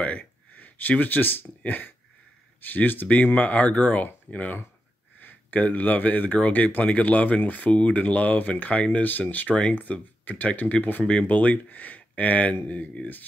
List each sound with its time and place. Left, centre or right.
0.2 s speech: left
3.3 s speech: left